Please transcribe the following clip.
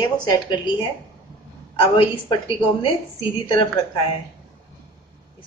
वो सेट कर ली है। अब इस पट्टी को हमने सीधी तरफ रखा है।